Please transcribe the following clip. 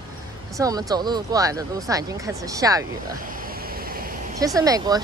可是我们走路过来的路上已经开始下雨了。其实美国。